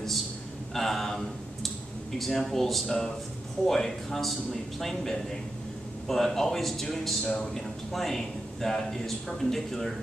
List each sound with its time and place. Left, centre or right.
0.7 s a sound: centre
2.1 s a man's voice: centre
7.2 s a man's voice: centre
7.9 s a man's voice: centre